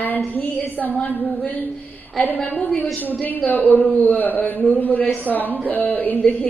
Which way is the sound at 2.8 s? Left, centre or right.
Left.